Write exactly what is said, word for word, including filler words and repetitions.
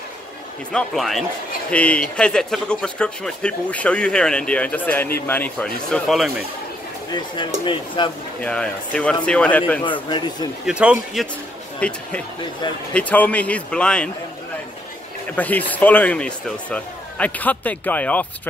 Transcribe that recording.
He's not blind. He has that typical prescription which people will show you here in India and just say, I need money for it. And he's still following me. Please help me some. Yeah, yeah. See what, see what happens. For medicine. You told you. T he, he, he told me he's blind, but he's following me still. So I cut that guy off straight.